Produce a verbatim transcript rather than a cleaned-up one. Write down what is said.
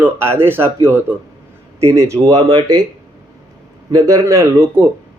આદેશ આપ્યો હતો. તેને જોવા માટે નગરના લોકો.